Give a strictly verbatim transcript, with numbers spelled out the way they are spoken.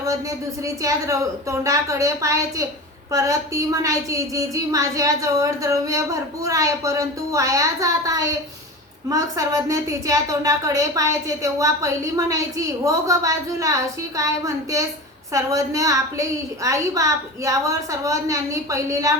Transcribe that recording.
सर्वज्ञ दुसरीच्या द्रव तोंडाकडे पाहायचे. परत ती म्हणायची, जीजी, माझ्याजवळ द्रव्य भरपूर आहे, परंतु वाया जात आहे. मग सर्वज्ञ तिच्या तोंडाकडे पाहायचे. तेव्हा पहिली म्हणायची, हो ग बाजूला, अशी काय म्हणतेस? सर्वज्ञ आपले आई बाप. यावर सर्वज्ञांनी पहिलीला.